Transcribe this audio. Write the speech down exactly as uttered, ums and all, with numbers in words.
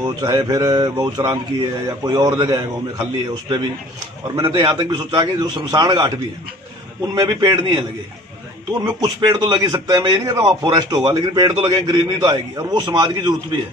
चाहे फिर गौचरांद की है या कोई और जगह है गाँव में खाली है उस पर भी। और मैंने तो यहाँ तक भी सोचा कि जो शमशान घाट भी है उनमें भी पेड़ नहीं है लगे, तो उनमें कुछ पेड़ तो लग ही सकता है। मैं ये नहीं कहता वहाँ फॉरेस्ट होगा, लेकिन पेड़ तो लगे, ग्रीनरी तो आएगी और वो समाज की जरूरत भी है।